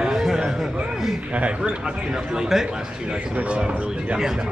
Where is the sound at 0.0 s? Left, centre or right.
Centre.